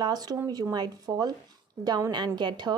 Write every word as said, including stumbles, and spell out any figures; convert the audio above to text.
Classroom, you might fall down and get hurt.